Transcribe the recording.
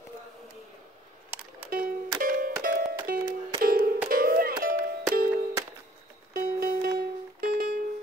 (no speech)